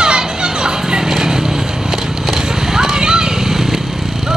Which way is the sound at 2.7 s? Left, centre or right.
Right.